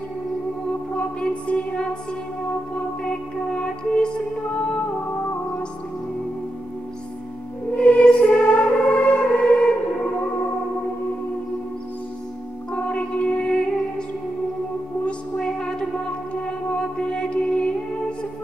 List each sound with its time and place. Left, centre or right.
0.9 s music: left
7.7 s music: left
8.5 s music: left
9.4 s music: centre
12.7 s music: left
15.0 s music: centre